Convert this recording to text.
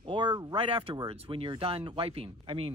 Or right afterwards when you're done wiping.